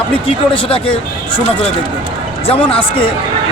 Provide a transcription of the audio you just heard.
আপনি কি করে সেটাকে সুনজরে দেখবেন? যেমন আজকে